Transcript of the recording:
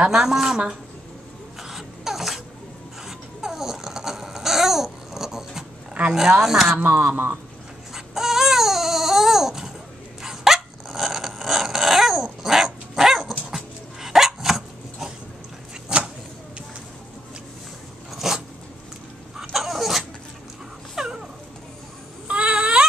My mama. I love my mama.